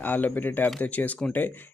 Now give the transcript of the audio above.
ఆల్లో పెట్టి ట్యాప్ చేసుకుంటే.